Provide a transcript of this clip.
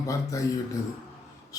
பார்த்தாகிவிட்டது.